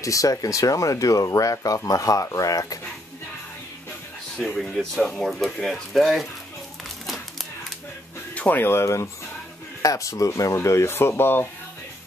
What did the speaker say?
Seconds here. I'm going to do a rack off my hot rack. See if we can get something worth looking at today. 2011 Absolute Memorabilia Football.